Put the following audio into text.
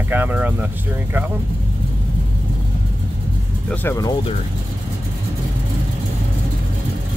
Tachometer on the steering column. It does have an older